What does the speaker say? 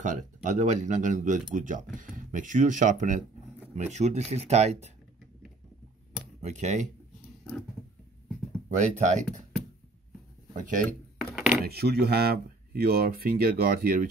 cut it. Otherwise, it's not going to do a good job. Make sure you sharpen it. Make sure this is tight. Okay. Very tight. Okay. Make sure you have your finger guard here, which